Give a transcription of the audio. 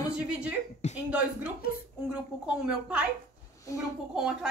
Vamos dividir em dois grupos, um grupo com o meu pai, um grupo com a Clarice.